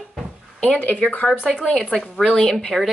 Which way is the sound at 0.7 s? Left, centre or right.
Left.